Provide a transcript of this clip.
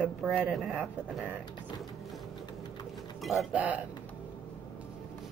Bread in half with an axe. Love that.